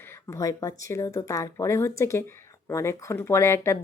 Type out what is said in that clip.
ভয় পাচ্ছিলো। তো তারপরে হচ্ছে কি অনেকক্ষণ পরে একটা।